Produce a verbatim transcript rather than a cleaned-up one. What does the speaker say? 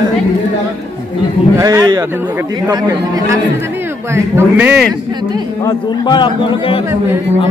এইয়া ধুনীয়াকৈ টিপ টপকৈ মেইন। যোনবাৰ আপোনালোকে।